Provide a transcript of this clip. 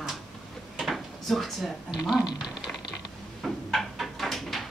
Zocht ze een man.